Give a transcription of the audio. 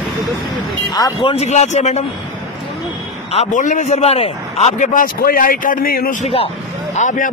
आप कौन सी क्लास से मैडम? आप बोलने में शर्मा रहे हैं। आपके पास कोई I card नहीं यूनिवर्सिटी का, आप यहाँ।